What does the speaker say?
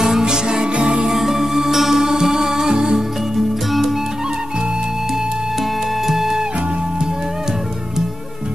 Sadaya.